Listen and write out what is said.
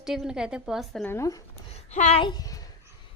టిఫిన్కి అయితే పోస్తున్నాను. హాయ్.